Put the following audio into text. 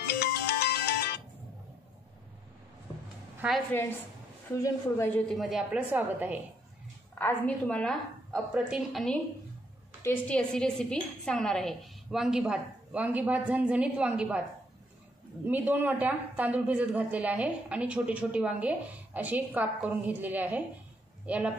Hi friends, fusion food by ज्योतीमध्ये आपलं स्वागत आहे. आज मी तुम्हाला अप्रतिम आणि टेस्टी अशी रेसिपी सांगणार आहे. वांगी भात, वांगी भात, झणझणीत वांगी भात. मी 2 वाट्या तांदूळ भिजत घातलेले आहे आणि छोटे छोटे वांगे असे काप करून घेतलेले आहे. याला.